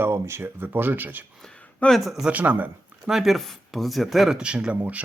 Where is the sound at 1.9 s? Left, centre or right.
Centre.